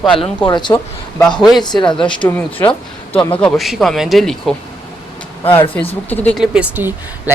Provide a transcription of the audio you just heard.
পালন করেছো বা হয়েছে রাধাষ্টমী উৎসব, তো আমাকে অবশ্যই কমেন্টে লিখো। আর ফেসবুক থেকে দেখলে পেজটি।